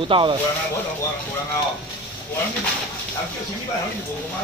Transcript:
到了。无人啊，无人啊哦，无人，人叫啥物摆，你无。